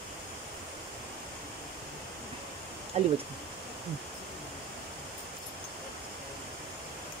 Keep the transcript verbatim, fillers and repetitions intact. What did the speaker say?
Оливочку.